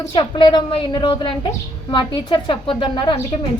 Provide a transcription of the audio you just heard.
చెప్పలేదమ్మా ఇన్ని రోజులు అంటే మా టీచర్ చెప్పొద్దన్నారు, అందుకే మేము.